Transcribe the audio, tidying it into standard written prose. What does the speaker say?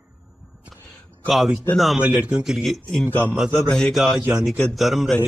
काविश्ता नाम वाली लड़कियों के लिए इनका मजहब रहेगा, यानी कि धर्म रहेगा।